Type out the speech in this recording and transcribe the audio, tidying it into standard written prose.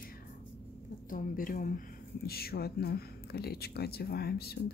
Потом берем еще одно колечко, одеваем сюда.